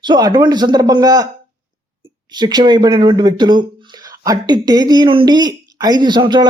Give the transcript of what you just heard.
So అటువంటి సందర్భంగా శిక్ష వేయబడినటువంటి వ్యక్తులు అట్టి తేదీ నుండి 5 సంవత్సరాల.